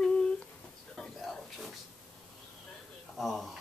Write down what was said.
Allergies. Oh.